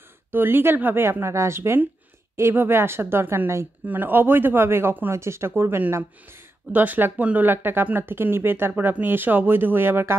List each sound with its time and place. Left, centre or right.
0.3 s speech: right
3.8 s speech: right
6.7 s speech: right